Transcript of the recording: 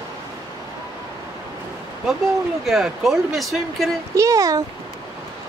बाबा, वो लोग कोल्ड में स्विम करे? Yeah.